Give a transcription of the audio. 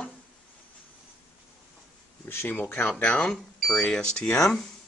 The machine will count down per ASTM.